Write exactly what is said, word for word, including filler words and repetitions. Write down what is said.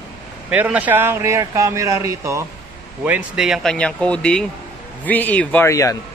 Meron na siyang rear camera rito. Wednesday ang kanyang coding, V E variant.